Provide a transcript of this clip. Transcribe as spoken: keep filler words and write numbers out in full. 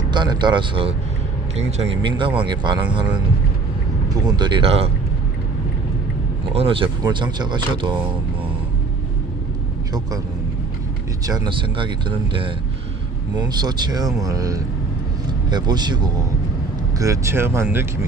습관에 따라서 굉장히 민감하게 반응하는 부분들이라 뭐 어느 제품을 장착하셔도 뭐 효과는 있지 않나 생각이 드는데, 몸소 체험을 해보시고 그 체험한 느낌이.